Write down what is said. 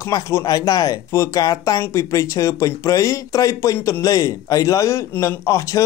ខ្មាស់ខ្លួនឯងដែរ ធ្វើការតាំងពីព្រៃឈើពេញព្រៃ ត្រីពេញទន្លេ ឥឡូវនឹងអស់ឈើ។